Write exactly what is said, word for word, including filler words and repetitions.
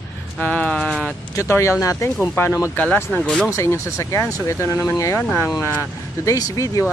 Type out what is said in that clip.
Uh, tutorial natin kung paano magkalas ng gulong sa inyong sasakyan. So ito na naman ngayon ang uh, today's video.